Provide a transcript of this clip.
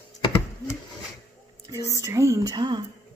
Feels strange, huh?